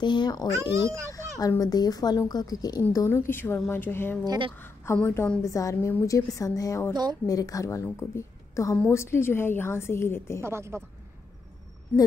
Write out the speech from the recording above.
हैं और एक अलमुदैफ वालों का, क्योंकि इन दोनों की शवरमा जो है वो हमर टाउन बाज़ार में मुझे पसंद है और मेरे घर वालों को भी, तो हम मोस्टली जो है यहाँ से ही लेते हैं।